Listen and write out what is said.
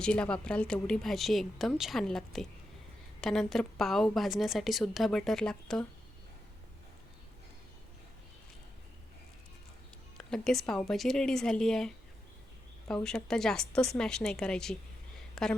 भाजीला वापराल तेवढी भाजी एकदम छान लागते. त्यानंतर पाव भाजण्यासाठी सुद्धा बटर लागतं. लगेच पावभाजी रेडी झाली आहे. पाहू शकता, जास्त स्मॅश नाही करायची, कारण.